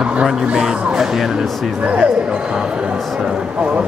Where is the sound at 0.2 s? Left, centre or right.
Centre.